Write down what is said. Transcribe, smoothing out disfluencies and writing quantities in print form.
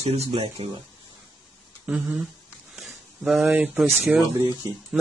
Sirius Black agora. Uhum. Vai pra esquerda. Vou abrir aqui.